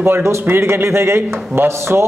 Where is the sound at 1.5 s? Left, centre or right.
Right.